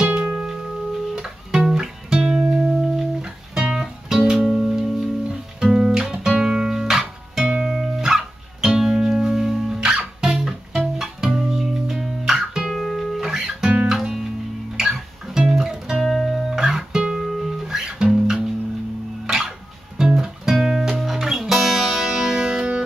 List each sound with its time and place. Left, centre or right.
0.0 s music: right
5.6 s guitar: centre
7.4 s music: centre
9.8 s music: centre
12.7 s guitar: centre
13.3 s guitar: centre
13.7 s guitar: centre
14.8 s music: centre
16.1 s music: centre
17.6 s music: centre